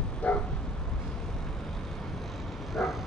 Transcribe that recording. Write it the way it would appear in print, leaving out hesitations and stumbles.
(no speech)